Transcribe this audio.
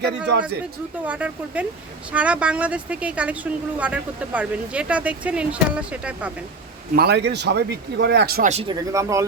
Georgette. দ্রুত order করবেন, সারা বাংলাদেশ থেকে এই কালেকশনগুলো অর্ডার করতে পারবেন। যেটা দেখছেন ইনশাল্লাহ সেটাই পাবেন। মালাইকারি সবাই বিক্রি করে 180 টাকা, কিন্তু আমরা।